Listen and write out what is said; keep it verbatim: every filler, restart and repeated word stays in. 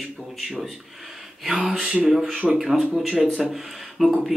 Получилось. Я вообще я в шоке. У нас получается, мы купили.